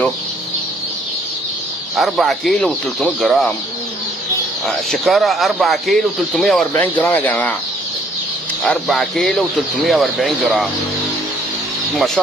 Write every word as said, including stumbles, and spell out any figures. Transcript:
أربعة كيلو وتلتمية جرام. الشكارة أربعة كيلو وتلتمية وأربعين جرام يا جماعة، أربعة كيلو وتلتمية وأربعين جرام ما شاء.